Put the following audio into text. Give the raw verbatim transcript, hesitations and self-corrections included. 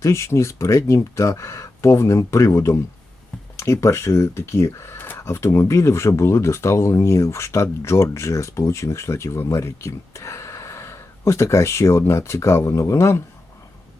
З переднім та повним приводом. І перші такі автомобілі вже були доставлені в штат Джорджія Сполучених Штатів Америки. Ось така ще одна цікава новина.